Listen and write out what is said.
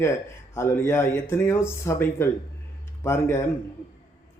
ஹல்லேலூயா. எத்தனையோ சபைகள் பாருங்க.